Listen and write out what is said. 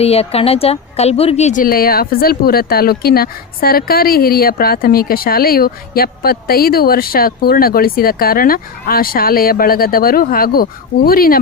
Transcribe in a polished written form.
ಕಣಜ ಕಲಬುರಗಿ ಜಿಲ್ಲೆಯ ಅಫಜಲ್ಪುರ ತಾಲೂಕಿನ ಸರ್ಕಾರಿ ಹಿರಿಯ ಪ್ರಾಥಮಿಕ ಶಾಲೆಯು 75 ವರ್ಷ ಪೂರ್ಣಗೊಳಿಸಿದ ಕಾರಣ ಆ ಶಾಲೆಯ ಬಳಗದವರು ಹಾಗೂ ಊರಿನ.